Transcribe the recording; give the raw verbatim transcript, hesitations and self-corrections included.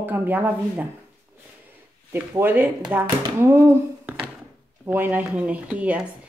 Cambiar la vida. Te puede dar muy buenas energías.